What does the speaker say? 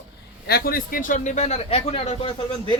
এখনই স্ক্রিনশট নেবেন আর এখনই অর্ডার করে ফেলবেন। দেরি।